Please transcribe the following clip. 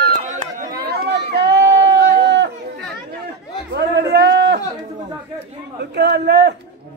बहुत बढ़िया।